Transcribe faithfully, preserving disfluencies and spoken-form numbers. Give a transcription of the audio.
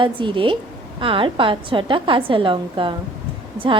জিরে আর পাঁচ ছটা কাঁচা লঙ্কা। ঝাল।